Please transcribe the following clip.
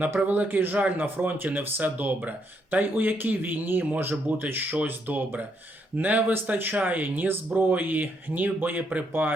На превеликий жаль, на фронті не все добре. Та й у якій війні може бути щось добре? Не вистачає ні зброї, ні боєприпасів.